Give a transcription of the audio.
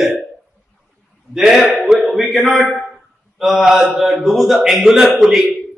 There we cannot do the angular pulling.